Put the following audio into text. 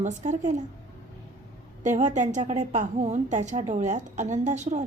नमस्कार केला. तेव्हा त्यांच्याकडे पाहून त्याच्या डोळ्यात आनंदाश्रू आले.